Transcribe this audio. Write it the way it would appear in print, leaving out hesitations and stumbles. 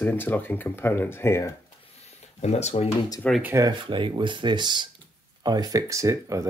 An interlocking component here, and that's why you need to very carefully with this iFixit, or